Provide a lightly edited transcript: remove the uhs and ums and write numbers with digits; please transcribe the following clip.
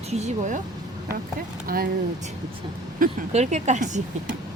뒤집어요? 이렇게? 아유, 진짜. 그렇게까지.